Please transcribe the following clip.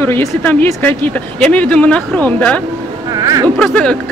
Если там есть какие-то, я имею в виду монохром, да? Ну, просто.